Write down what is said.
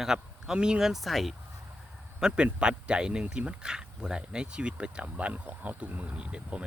นะครับเฮามีเงินใช้ มันเป็นปัจจัยหนึ่งที่มันขาดบ่ได้ในชีวิตประจำวันของเฮาทุกมื้อนี้เด้พ่อแม่